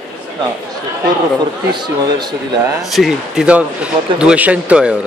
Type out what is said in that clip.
No, se corro fortissimo verso di là. Sì, ti do 200 euro.